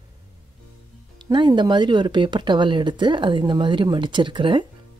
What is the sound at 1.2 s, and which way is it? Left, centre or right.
Speech, centre.